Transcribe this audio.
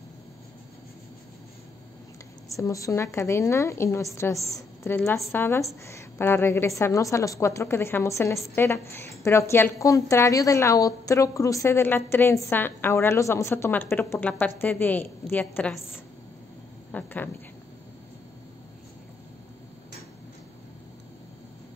Hacemos una cadena y nuestras 3 lazadas para regresarnos a los 4 que dejamos en espera. Pero aquí, al contrario de la otro cruce de la trenza, ahora los vamos a tomar, pero por la parte de atrás. Acá, miren.